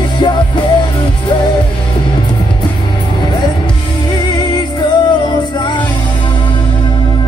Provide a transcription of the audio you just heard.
Ich auf jeden Tritt, werde nie so sein.